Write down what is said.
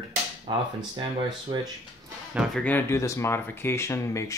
Off and standby switch. Now if you're going to do this modification, make